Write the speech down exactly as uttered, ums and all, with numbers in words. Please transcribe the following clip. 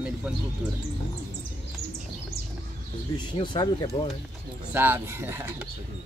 Meliponicultura. Os bichinhos sabem o que é bom, né? Sabe.